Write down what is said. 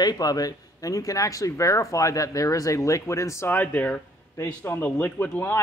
Shape of it, and you can actually verify that there is a liquid inside there based on the liquid line.